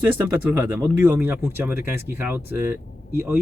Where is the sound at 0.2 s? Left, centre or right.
Centre.